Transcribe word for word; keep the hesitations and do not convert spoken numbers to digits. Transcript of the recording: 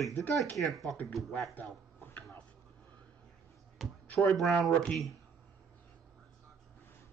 The guy can't fucking get whacked out quick enough. Troy Brown, rookie.